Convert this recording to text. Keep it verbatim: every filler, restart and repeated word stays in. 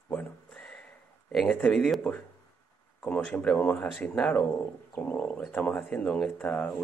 Bueno, en este vídeo, pues como siempre vamos a asignar, o como estamos haciendo en esta